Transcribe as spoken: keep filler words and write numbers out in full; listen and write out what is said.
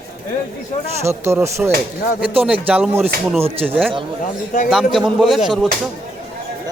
সতেরোশো এক। এ তো অনেক জাল মরিচ মনে হচ্ছে যে। দাম কেমন বলে সর্বোচ্চ?